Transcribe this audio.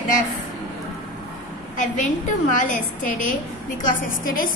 I went to mall yesterday because yesterday's.